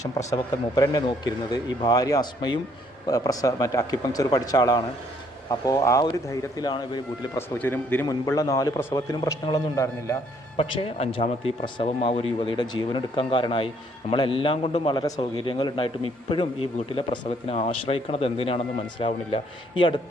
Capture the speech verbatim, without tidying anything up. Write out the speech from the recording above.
പ്രസവമൊക്കെ മൂപ്പരെന്നെ നോക്കിയിരുന്നത്. ഈ ഭാര്യ അസ്മയും പ്രസവ മറ്റേ അക്യുപങ്ചർ പഠിച്ച ആളാണ്. അപ്പോൾ ആ ഒരു ധൈര്യത്തിലാണ് ഇവർ വീട്ടിൽ പ്രസവിച്ചതിനും ഇതിന് മുൻപുള്ള നാല് പ്രസവത്തിനും പ്രശ്നങ്ങളൊന്നും ഉണ്ടായിരുന്നില്ല. പക്ഷേ അഞ്ചാമത്തെ ഈ പ്രസവം ആ ഒരു യുവതിയുടെ ജീവനെടുക്കാൻ കാരണമായി. നമ്മളെല്ലാം കൊണ്ടും വളരെ സൗകര്യങ്ങളുണ്ടായിട്ടും ഇപ്പോഴും ഈ വീട്ടിലെ പ്രസവത്തിനെ ആശ്രയിക്കണത് എന്തിനാണെന്ന് മനസ്സിലാവുന്നില്ല. ഈ അടുത്ത.